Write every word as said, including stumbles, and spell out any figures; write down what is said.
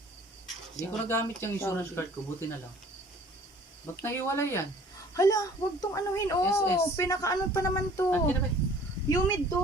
Hindi ko nagamit yung insurance card ko, buti na lang. Ba't naiwalay yan? Hala, wag tong anuhin. Oh, S S. Pinakaano pa naman to. Akin na ba? Humid to.